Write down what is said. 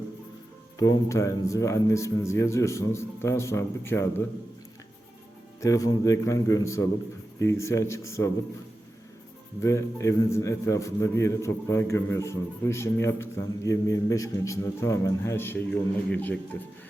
Doğum tarihinizi ve anne isminizi yazıyorsunuz. Daha sonra bu kağıdı telefonunuzda ekran görüntüsü alıp, bilgisayar çıktısı alıp ve evinizin etrafında bir yere toprağa gömüyorsunuz. Bu işlemi yaptıktan 20-25 gün içinde tamamen her şey yoluna girecektir.